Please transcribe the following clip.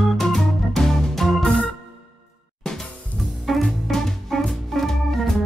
(no speech)